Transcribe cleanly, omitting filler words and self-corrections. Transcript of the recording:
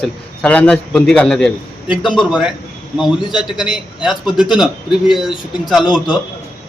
सगळ्यांना बंदी घालण्यात यावी. एकदम बरोबर आहे. माहुलीच्या ठिकाणी याच पद्धतीनं प्री शूटिंग चालू होतं.